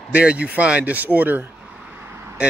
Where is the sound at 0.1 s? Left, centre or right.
Right.